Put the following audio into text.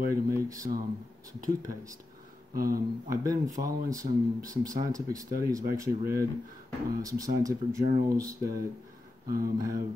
Way to make some toothpaste. I've been following some scientific studies. I've actually read some scientific journals that have